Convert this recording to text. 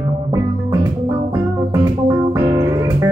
(no speech)